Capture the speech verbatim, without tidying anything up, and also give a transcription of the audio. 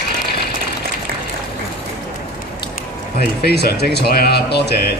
係非常精彩啊！多謝。